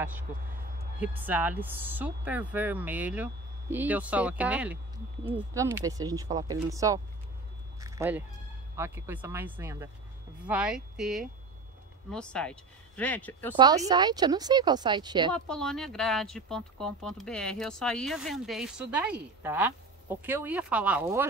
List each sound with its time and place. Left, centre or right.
1.0 s speech: centre
13.6 s speech: centre
15.3 s speech: centre